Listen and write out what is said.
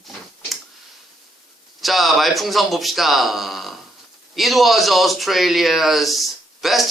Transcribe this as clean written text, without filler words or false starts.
자, 말풍선 봅시다. It was Australia's best.